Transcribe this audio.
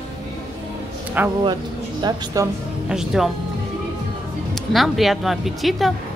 А вот, так что ждем. Нам приятного аппетита.